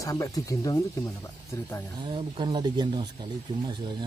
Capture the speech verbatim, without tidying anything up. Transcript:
Sampai digendong itu gimana, Pak, ceritanya? Eh, bukanlah digendong sekali, cuma istilahnya.